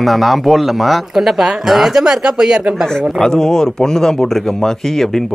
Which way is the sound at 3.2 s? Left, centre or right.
Centre.